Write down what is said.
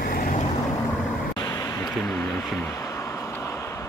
Mekeni Yanshima.